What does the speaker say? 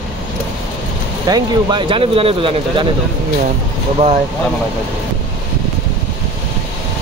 Thank you, bye. जाने दो, जाने दो, जाने दो, जाने दो। Bye bye.